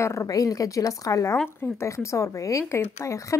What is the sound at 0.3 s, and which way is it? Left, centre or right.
A woman's voice, left.